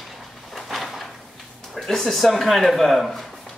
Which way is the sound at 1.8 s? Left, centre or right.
Centre.